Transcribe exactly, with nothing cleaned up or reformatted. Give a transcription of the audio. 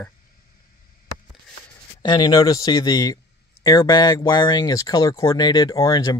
And you notice, see the airbag wiring is color coordinated, orange and